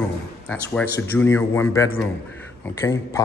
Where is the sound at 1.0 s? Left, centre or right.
Centre.